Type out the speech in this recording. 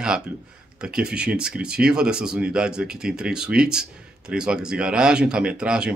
Rápido. Tá aqui a fichinha descritiva dessas unidades aqui, tem 3 suítes, 3 vagas de garagem, tá? A metragem.